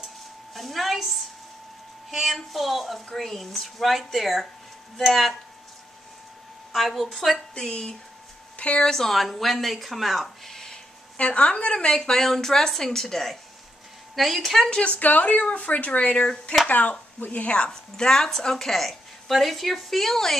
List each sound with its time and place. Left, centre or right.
0.6 s a woman's voice: centre
6.9 s speech: centre
8.5 s a woman's voice: left
8.8 s speech: centre
11.1 s a woman's voice: left; by 14.7 s centre
14.7 s speech: left
15.0 s speech: left
17.6 s a woman's voice: centre